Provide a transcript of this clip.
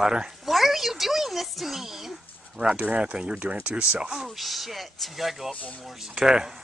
Ladder. Why are you doing this to me? We're not doing anything. You're doing it to yourself. Oh, shit. You gotta go up one more. Okay.